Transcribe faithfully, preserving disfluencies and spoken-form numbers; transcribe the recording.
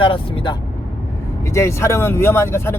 알았습니다. 이제 촬영은 위험하니까 촬영.